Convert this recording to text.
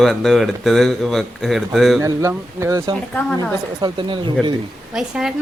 വന്ന് എടുത്തത്. എല്ലാം ഏകദേശം ഇങ്ങനത്തെ സ്ഥലത്ത് തന്നെയല്ലേ ഷൂട്ട് ചെയ്തിന്. വൈശാഖേട്ടൻ.